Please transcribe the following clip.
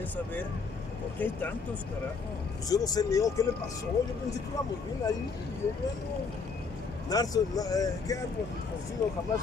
Saber por qué hay tantos, carajo. Pues yo no sé, Leo, ¿qué le pasó? Yo pensé que íbamos bien ahí. Yo, bueno. Narzo, ¿qué árbol torcido jamás?